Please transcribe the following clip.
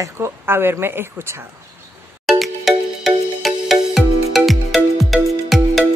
Agradezco haberme escuchado.